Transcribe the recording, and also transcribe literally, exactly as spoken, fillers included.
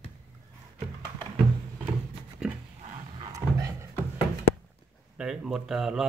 Đấy, một uh, loa.